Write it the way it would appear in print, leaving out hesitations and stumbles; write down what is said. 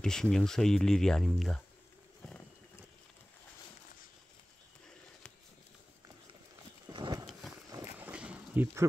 신경 쓰일 일이 아닙니다. 이 풀.